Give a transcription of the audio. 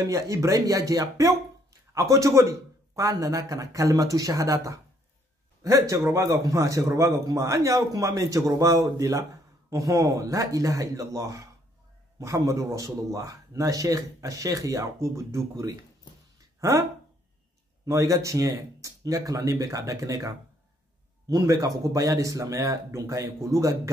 Ibrahim y'a jɛya pewu. A ko cogo di? K'a nana ka na kalimatu shahada ta. He, cɛkɔrɔba ka kuma, cɛkɔrɔba ka kuma, an y'a kuma mɛn cɛkɔrɔba de la. Ɔhɔn, la ilaha illallah Muhammadu rasulullah na sheikh a Sheikh Yakubu Dukure. Han, non, i ka tiɲɛ, n ka kalanden bɛ k'a da kɛnɛ kan. Minnu bɛ k'a fɔ ko baya de silamɛya donkan ye, k'olu ka.